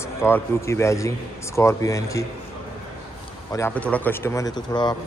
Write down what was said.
Scorpio की badging, Scorpio की। और यहाँ पे थोड़ा कस्टमर है तो थोड़ा।